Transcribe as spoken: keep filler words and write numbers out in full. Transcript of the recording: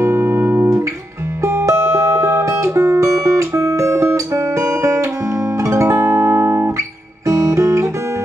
(no speech)